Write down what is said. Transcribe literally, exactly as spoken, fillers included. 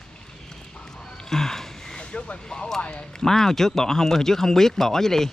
Má hồi trước bỏ không, hồi trước không biết bỏ với đi.